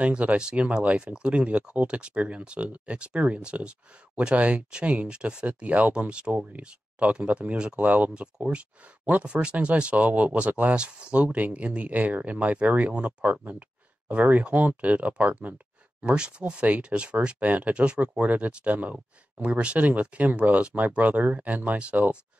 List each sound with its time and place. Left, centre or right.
0.0 s speech: right